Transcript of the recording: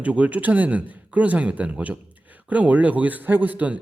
족을 쫓아내는 그런 상황이었다는 거죠. 그럼 원래 거기서 살고 있었던